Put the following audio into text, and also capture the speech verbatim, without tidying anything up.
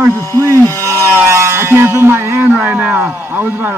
Hours of sleep. I can't feel my hand right now. I was about